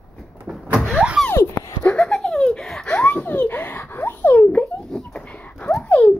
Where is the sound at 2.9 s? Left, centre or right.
Left.